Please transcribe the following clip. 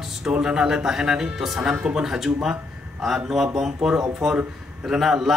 ᱥᱴᱚᱞ ᱨᱮᱱᱟᱜ ᱞᱮ ᱛᱟᱦᱮᱱᱟ ᱱᱤᱡ᱾ ᱛᱚ ᱥᱟᱱᱟᱢ ᱠᱚᱵᱚᱱ ᱦᱤᱡᱩᱜ ᱢᱟ ᱟᱨ ᱱᱚᱣᱟ ᱵᱚᱢᱯᱚᱨ ᱚᱯᱷᱟᱨ ᱨᱮᱱᱟᱜ ᱞᱟᱵᱷ᱾